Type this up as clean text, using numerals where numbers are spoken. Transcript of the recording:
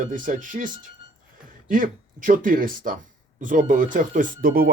56 і 400 зробили. Це хтось добиває.